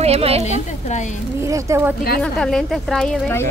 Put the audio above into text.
Lentes trae. Mira este botiquín, hasta lentes trae, ve.